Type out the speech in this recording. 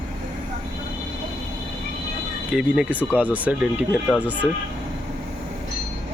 কেবিনে কিছু কাজ আছে, ডেন্টিংয়ের কাজ আছে।